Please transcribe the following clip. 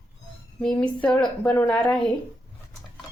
मी मिसळ बनवणार आहे.